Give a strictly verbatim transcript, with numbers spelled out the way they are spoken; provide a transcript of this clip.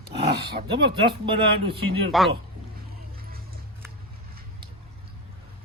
હા, જબરજસ્ત બનાવેલું સિનિયર તો.